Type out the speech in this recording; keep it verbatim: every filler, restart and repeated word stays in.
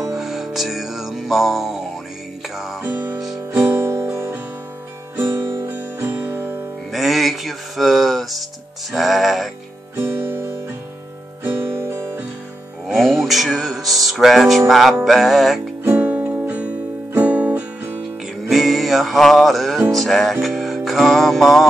Till the morning comes. Make your first attack. Won't you scratch my back? Give me a heart attack. Come on.